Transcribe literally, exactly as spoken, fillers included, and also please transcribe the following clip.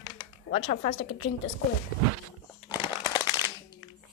Watch how fast I can drink this quick.